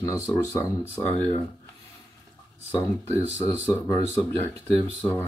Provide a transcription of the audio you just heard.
Or scents. Scent is very subjective, so.